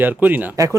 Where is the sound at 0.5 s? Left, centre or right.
Right.